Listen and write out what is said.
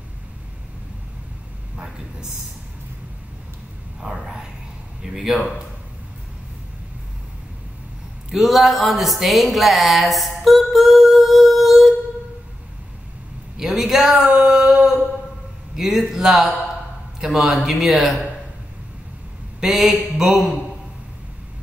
My goodness. All right, here we go. Good luck on the stained glass. Boop, boop. Here we go. Good luck. Come on, give me a big boom.